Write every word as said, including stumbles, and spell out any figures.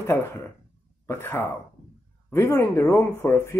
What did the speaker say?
Tell her. But how? We were in the room for a few.